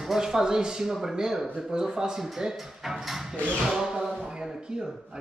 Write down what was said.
Eu gosto de fazer em cima primeiro, depois eu faço em pé. Que aí eu coloco ela morrendo aqui, ó.